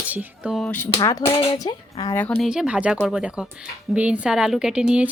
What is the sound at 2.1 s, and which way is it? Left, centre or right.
Speech, left.